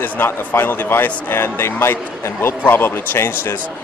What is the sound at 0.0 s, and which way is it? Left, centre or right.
A man's voice, left.